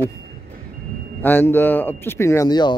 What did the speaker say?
And I've just been around the yard.